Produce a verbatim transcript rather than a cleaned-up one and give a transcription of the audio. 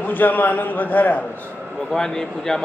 પૂજામાં આનંદ વધારે આવે છે. ભગવાનની પૂજામાં.